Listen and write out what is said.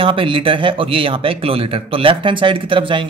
यहाँ पे लीटर है और ये यहाँ पे किलोलीटर। तो left hand side की तरफ जाएंगे।